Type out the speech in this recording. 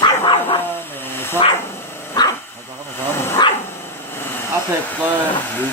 바람에서 잠깐만, 잠깐만. 앞에 걸.